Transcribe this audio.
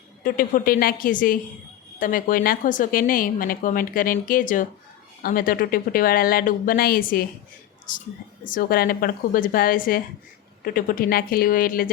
તૂટી ફૂટી નાખીએ છીએ. તમે કોઈ નાખો છો કે નહીં, મને કોમેન્ટ કરીને કહેજો. અમે તો તૂટી ફૂટીવાળા લાડુ બનાવીએ છીએ. છોકરાને પણ ખૂબ જ ભાવે છે. તૂટી ફૂટી નાખેલી હોય એટલે.